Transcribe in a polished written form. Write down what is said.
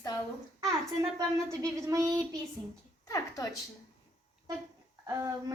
Стало. А, це, напевно, тобі від моєї пісеньки. Так, точно. Так.